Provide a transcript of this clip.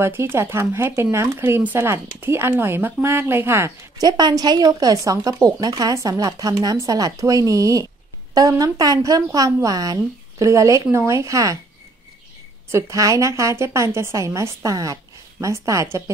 ที่จะทำให้เป็นน้ำครีมสลัดที่อร่อยมากๆเลยค่ะ เจ๊ปานใช้โยเกิร์ต2กระปุกนะคะสำหรับทำน้ำสลัดถ้วยนี้ เติมน้ำตาลเพิ่มความหวาน เกลือเล็กน้อยค่ะ สุดท้ายนะคะ เจ๊ปานจะใส่มัสตาร์ดจะเป็น